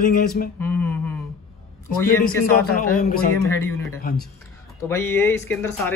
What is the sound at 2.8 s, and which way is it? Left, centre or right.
Speech, left.